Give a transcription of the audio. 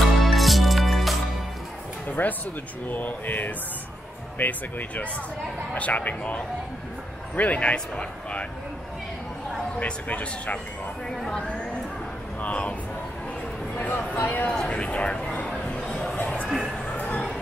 The rest of the Jewel is basically just a shopping mall. Really nice one, but basically just a shopping mall. Very modern. It's really dark.